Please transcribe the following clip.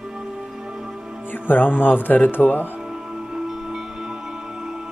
ये ब्रह्म अवतरित हुआ।